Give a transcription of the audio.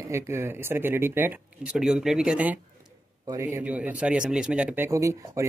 एक इस तरह की LED plate जिसको DOB plate भी कहते हैं, और एक जो सारी असेंबली इसमें जाके पैक होगी और।